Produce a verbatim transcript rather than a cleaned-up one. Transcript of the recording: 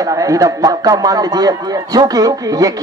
एकदम पक्का मान लीजिए, क्योंकि ये।